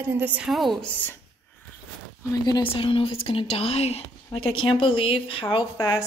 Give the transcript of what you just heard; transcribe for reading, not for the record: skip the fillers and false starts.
In this house. Oh my goodness, I don't know if it's gonna die. Like, I can't believe how fast.